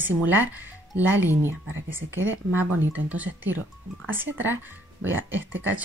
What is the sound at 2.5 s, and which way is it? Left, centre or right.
Speech, centre.